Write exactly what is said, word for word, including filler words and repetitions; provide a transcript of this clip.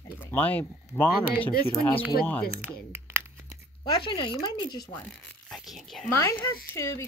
My modern And then this one you computer has one. put disc in. Well, actually, no, you might need just one. I can't get it. Mine has two.